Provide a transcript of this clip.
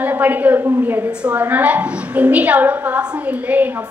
படிக்க வைக்க முடியாது. ஸோ அதனால் எங்கள் வீட்டில் அவ்வளோ காசும் இல்லை. எங்கள்